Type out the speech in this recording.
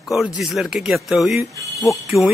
और जिस लड़के की हत्या हुई वो क्यों?